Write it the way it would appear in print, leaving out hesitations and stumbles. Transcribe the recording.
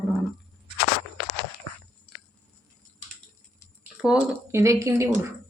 போதும், இதை கிண்டி விடு.